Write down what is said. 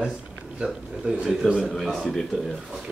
Later when it's sedated, yeah. Okay.